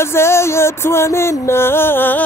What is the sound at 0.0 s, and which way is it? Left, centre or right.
Music, left.